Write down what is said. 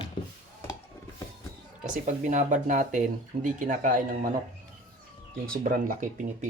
Kasi pag binabad natin, hindi kinakain ng manok. Yung sobrang laki, pinipili.